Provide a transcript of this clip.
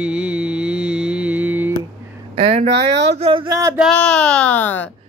And I also said that.